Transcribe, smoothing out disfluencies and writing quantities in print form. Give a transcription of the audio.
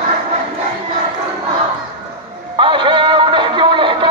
اجيو نحكيو.